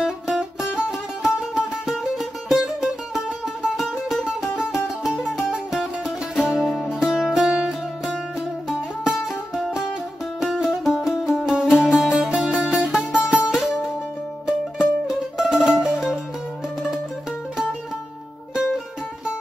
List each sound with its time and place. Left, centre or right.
0.0 s music: centre
10.4 s music: centre